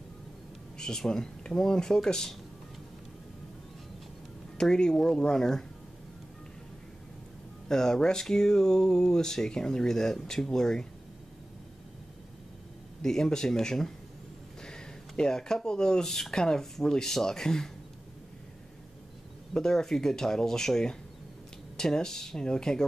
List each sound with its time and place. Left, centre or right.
0.7 s speech: centre
4.6 s speech: centre
7.6 s speech: centre
13.0 s speech: centre
14.6 s a sound: centre
16.1 s speech: centre
16.3 s speech: centre
19.5 s speech: centre